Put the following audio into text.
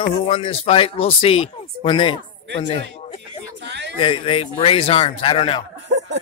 Who won this fight? We'll see when they raise arms. I don't know.